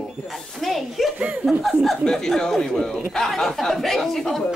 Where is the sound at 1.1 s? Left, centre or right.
Right.